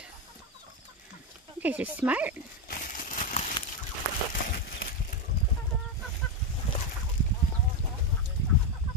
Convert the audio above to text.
You guys are smart.